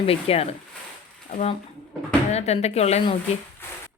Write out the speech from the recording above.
വെക്കാറ്. അപ്പം അതിനകത്ത് എന്തൊക്കെയുള്ളതെന്ന് നോക്കി.